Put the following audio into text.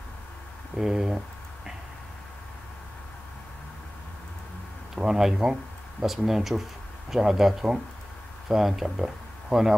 طبعا هايهم، بس بدنا نشوف مشاهداتهم فنكبر هنا.